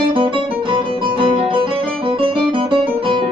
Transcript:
(no speech)